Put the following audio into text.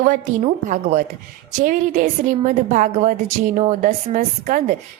ભગવતીનું ભાગવત. જેવી રીતે શ્રીમદ ભાગવતજીનો દસમ સ્કંદ.